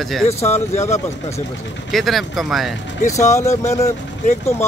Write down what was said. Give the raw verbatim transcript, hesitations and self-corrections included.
बचे? इस साल ज़्यादा पैसे बचे। कितने कमाए? इस साल मैंने एक तो।